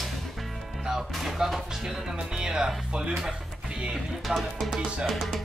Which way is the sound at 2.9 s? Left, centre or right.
Centre.